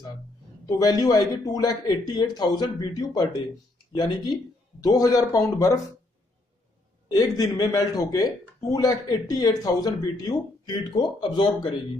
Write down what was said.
साथ। तो वैल्यू आएगी 2,88,000 BTU per day, यानी कि 2000 पाउंड बर्फ एक दिन में मेल्ट होके 2,88,000 BTU heat को अब्जॉर्ब करेगी।